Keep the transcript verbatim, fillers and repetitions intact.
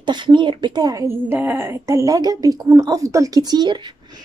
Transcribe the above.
التخمير بتاع التلاجة بيكون أفضل كتير.